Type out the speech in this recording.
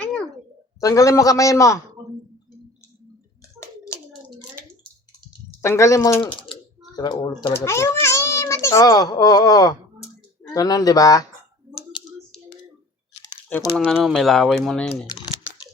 Ano? Tanggalin mo kamay mo. Tanggalin mo. Sira ulo talaga to. Ayaw nga eh, mati. Oo. Ganun, di ba? Ayoko lang ano, may laway mo na yun eh.